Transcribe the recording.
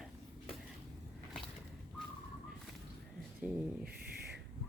ที่